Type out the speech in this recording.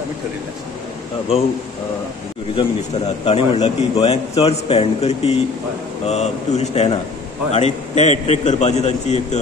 आमी ठरयल्लें आसा. भाऊ, ट्युरिजम मिनिस्टर आहात, तांणी म्हणलां की गोंयांत चड स्पेंड करपी ट्युरिस्ट येना आनी ते एट्रेक्ट करपाची तांची एक.